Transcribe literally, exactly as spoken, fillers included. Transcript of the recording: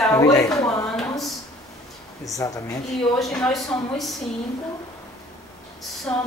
Há oito anos. Exatamente. E hoje nós somos cinco. Somos.